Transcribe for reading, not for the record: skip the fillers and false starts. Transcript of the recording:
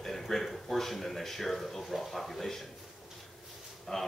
in a greater proportion than their share of the overall population.